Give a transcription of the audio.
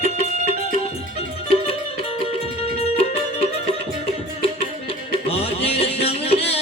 હાજર સમને.